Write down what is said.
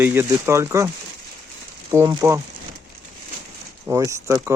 Є деталька, помпа. Ось така.